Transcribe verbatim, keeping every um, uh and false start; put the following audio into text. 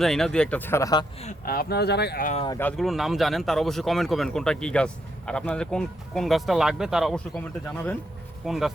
জানি না, দুই একটা ছাড়া। আপনারা যারা গাছগুলোর নাম জানেন তারা অবশ্যই কমেন্ট করবেন কোনটা কী গাছ, আর আপনাদের কোন কোন গাছটা লাগবে তারা অবশ্যই কমেন্টে জানাবেন কোন গাছ।